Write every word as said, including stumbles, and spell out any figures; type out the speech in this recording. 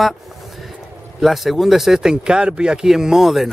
La segunda es esta en Carpi, aquí en Módena.